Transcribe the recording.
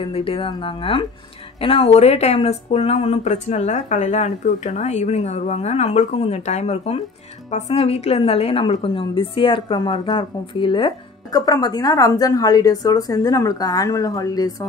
இருந்துக்கிட்டே தான் இருந்தாங்க. ஏன்னா ஒரே டைமில் ஸ்கூல்னால் ஒன்றும் பிரச்சனை இல்லை, காலையில் அனுப்பி விட்டோன்னா ஈவினிங் வருவாங்க, நம்மளுக்கும் கொஞ்சம் டைம் இருக்கும். பசங்க வீட்டில் இருந்தாலே நம்மளுக்கு கொஞ்சம் பிஸியாக இருக்கிற மாதிரி தான் இருக்கும் ஃபீலு. அதுக்கப்புறம் பார்த்திங்கன்னா ரம்ஜான் ஹாலிடேஸோடு சேர்ந்து நம்மளுக்கு ஆனுவல் ஹாலிடேஸும்.